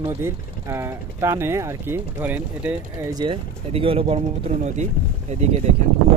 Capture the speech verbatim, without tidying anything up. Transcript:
নদীর টানে আর কি। ধরেন এটা এই যে এদিকে হলো ব্রহ্মপুত্র নদী, এদিকে দেখেন পুরো।